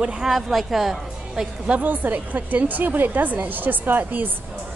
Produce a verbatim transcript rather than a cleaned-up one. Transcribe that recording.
Would have like a like levels that it clicked into, but it doesn't. It's just got these.